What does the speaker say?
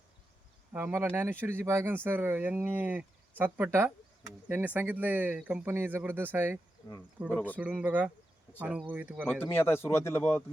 मला ज्ञानेश्वरीजी बायगन सर यांनी सातपट्टा यांनी सांगितलंय, कंपनी जबरदस्त आहे, प्रोडक्ट सोडून बघा, अनुभव येतो. मग तुम्ही आता सुरुवातीला बाबा.